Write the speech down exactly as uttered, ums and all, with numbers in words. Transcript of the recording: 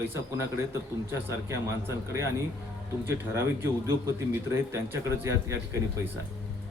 पैसा कोणाकडे? तर तुमच्यासारख्या माणसांकडे आणि तुमचे ठराविक जे उद्योगपती मित्र आहेत त्यांच्याकडेच या या ठिकाणी पैसा आहे.